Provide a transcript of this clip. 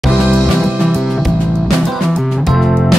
(no speech)